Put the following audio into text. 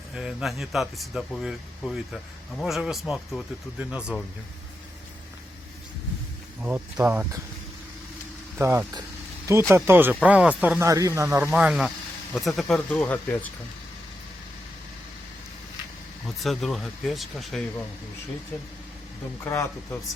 Нагнітати сюди повітря, а може висмоктувати туди назовні. От так. Так. Тут теж права сторона рівна, нормальна. Оце тепер друга печка. Оце друга печка, ще й вам глушитель. Домкрат тут.